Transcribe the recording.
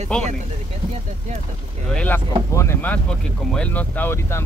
Es cierto, es cierto, es cierto. Pero él las compone más porque como él no está ahorita.